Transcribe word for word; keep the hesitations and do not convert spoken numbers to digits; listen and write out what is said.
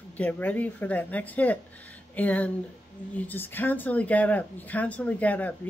Get ready for that next hit. And you just constantly got up. You constantly got up. You